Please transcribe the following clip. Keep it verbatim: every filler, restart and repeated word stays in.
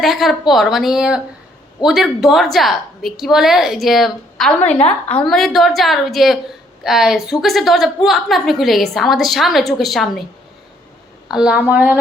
দেখার পর মানে ওদের দরজা কি বলে যে আলমারি না, আলমারির দরজা আর ওই যে সুকেসের দরজা পুরো আপনা আপনি খুলে গেছে আমাদের সামনে, চোখের সামনে। আল্লাহ আমার।